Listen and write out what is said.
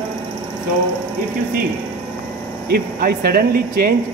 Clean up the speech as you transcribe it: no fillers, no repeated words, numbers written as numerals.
So if you see, if I suddenly change